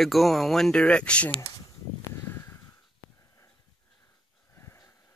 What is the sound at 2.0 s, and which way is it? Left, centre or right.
Crow, left.